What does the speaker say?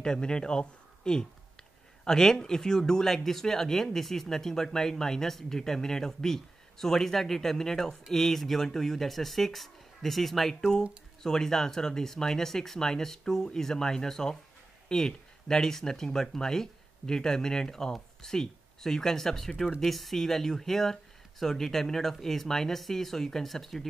Determinant of A. Again, if you do like this way, again this is nothing but my minus determinant of B. So what is the determinant of A is given to you? That's a 6. This is my 2. So what is the answer of this? Minus 6 minus 2 is a minus of 8. That is nothing but my determinant of C. So you can substitute this C value here. So determinant of A is minus C. So you can substitute.